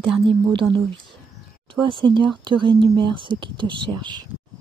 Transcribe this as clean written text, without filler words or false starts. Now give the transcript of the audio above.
Dernier mot dans nos vies. Toi, Seigneur, tu rémunères ceux qui te cherchent.